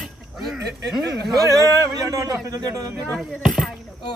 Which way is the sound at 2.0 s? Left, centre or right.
Right.